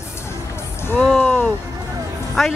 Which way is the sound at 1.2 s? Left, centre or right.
Left.